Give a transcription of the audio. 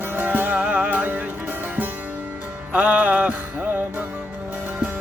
Ay, ah aman.